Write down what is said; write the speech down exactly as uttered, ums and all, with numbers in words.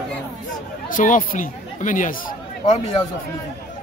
So roughly, how many years? All my years of living.